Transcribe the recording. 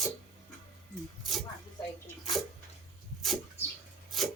ว่าใส่ถุง